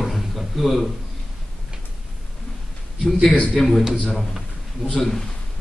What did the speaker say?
하니까 그 평택에서 데모했던 사람 무슨.